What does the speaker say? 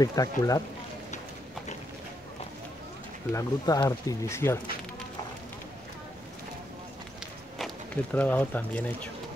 Espectacular. La gruta artificial. Qué trabajo tan bien hecho.